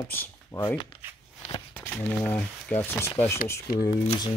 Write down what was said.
right? And then I got some special screws and